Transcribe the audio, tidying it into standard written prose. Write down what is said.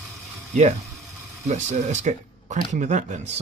Yeah, let's get cracking with that then.